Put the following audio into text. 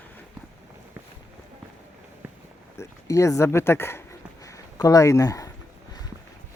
Jest zabytek kolejny.